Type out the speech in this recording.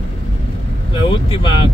La última.